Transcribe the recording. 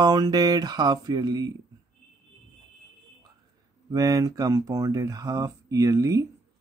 Compounded half yearly. When compounded half yearly.